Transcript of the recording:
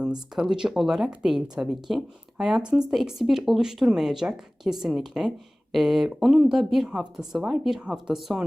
Kalıcı olarak değil tabii ki. Hayatınızda -1 oluşturmayacak kesinlikle. Onun da bir haftası var. Bir hafta sonra.